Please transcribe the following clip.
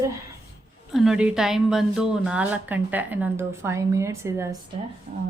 ನೋಡಿ, ಟೈಮ್ ಬಂದು 4 ಗಂಟೆ, ಇನ್ನೊಂದು 5 ಮಿನಿಟ್ಸ್ ಇದೆ ಅಷ್ಟೇ.